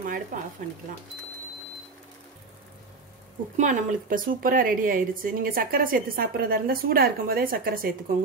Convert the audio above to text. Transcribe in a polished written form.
நம்ம அடுப்பை ஆஃப் பண்ணிக்கலாம். உப்புமா நம்மளுக்கு இப்போ சூப்பராக ரெடி ஆயிருச்சு. நீங்கள் சர்க்கரை சேர்த்து சாப்பிட்றதா இருந்தால் சூடாக இருக்கும் போதே சர்க்கரை சேர்த்துக்கோங்க.